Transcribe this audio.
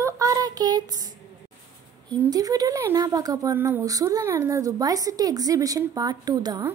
Aara Kids. இந்த வீடியோவில் என்ன பார்க்க போகிறோம்னா, ஒசூரில் நடந்த Dubai city exhibition part 2 தான்.